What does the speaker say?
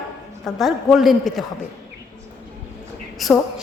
তার গোল্ডেন পেতে হবে। সো।